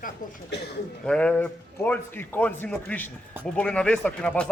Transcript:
Польськый конь зімнокрічный, бо были на выставці, на базарі.